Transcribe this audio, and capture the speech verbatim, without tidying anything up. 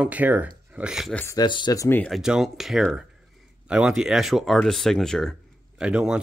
Don't care. That's, that's, that's me. I don't care. I want the actual artist's signature. I don't want